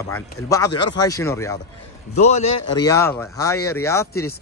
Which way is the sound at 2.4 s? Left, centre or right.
Left.